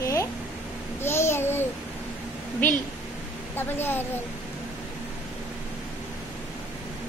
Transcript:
A. A L L. Will. W L.